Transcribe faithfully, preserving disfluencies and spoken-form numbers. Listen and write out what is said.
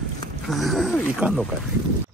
いかんのかい。